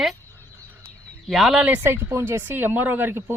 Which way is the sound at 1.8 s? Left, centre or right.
Right.